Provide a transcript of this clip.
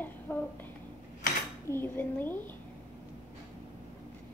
Out evenly.